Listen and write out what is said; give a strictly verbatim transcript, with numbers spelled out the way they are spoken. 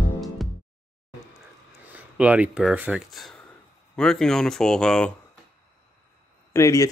Bloody perfect. Working on a Volvo. An idiot.